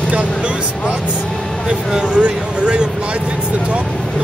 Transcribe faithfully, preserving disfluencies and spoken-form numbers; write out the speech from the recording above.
Got blue spots. If a ray, a ray of light hits the top,